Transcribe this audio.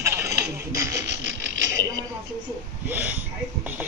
不要害怕说错，勇敢开口就对。